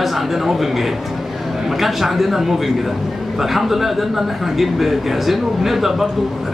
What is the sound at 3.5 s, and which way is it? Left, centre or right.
A man's voice, centre.